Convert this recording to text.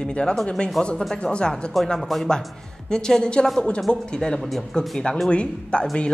Thì mình thấy laptop gaming có sự phân tách rõ ràng giữa Core i5 và Core i7. Nhưng trên những chiếc laptop Ultrabook thì đây là một điểm cực kỳ đáng lưu ý, tại vì.